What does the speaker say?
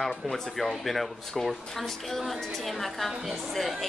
Amount of points have y'all been able to score? On a scale of 1 to 10, my confidence is at an